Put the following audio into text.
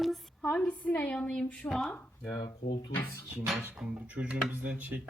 Hangisine yanayım şu an? Ya koltuğu sikeyim aşkım. Bu çocuğun bizden çek.